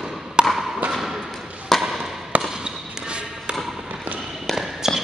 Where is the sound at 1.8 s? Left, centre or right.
Centre.